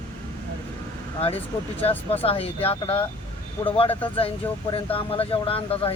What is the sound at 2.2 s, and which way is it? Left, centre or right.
Speech, left.